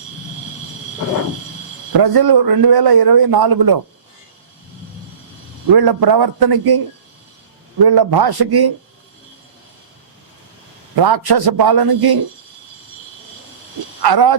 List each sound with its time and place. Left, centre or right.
2.0 s a man's voice: right
5.7 s a man's voice: right
10.9 s a man's voice: right
14.0 s a man's voice: right